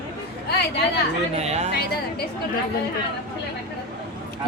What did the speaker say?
अय दादा. नाही. दादा, टेस्ट कर.